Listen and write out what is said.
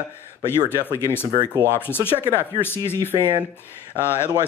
But you are definitely getting some very cool options. So check it out if you're a CZ fan. Otherwise,